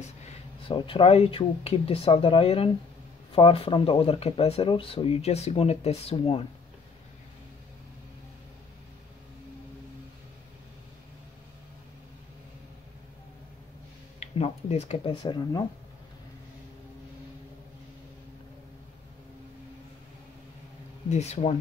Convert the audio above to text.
So try to keep the solder iron far from the other capacitor. So you're just gonna test one. No, this capacitor, no. This one.